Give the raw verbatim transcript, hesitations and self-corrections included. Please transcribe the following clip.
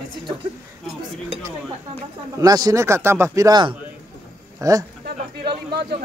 Nasine gak tambah pira? Eh? Tambah piro lima.